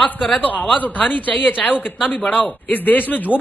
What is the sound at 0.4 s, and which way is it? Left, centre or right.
Speech, left.